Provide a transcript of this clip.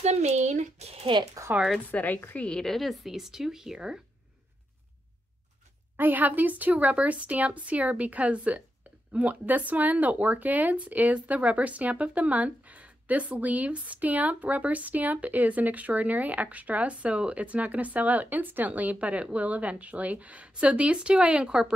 The main kit cards that I created is these two here. I have these two rubber stamps here because this one, the orchids, is the rubber stamp of the month. This leaves stamp, rubber stamp, is an extraordinary extra, so it's not going to sell out instantly, but it will eventually. So these two I incorporated.